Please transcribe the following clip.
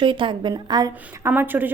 থাকবেন। আর আমার ছোটো।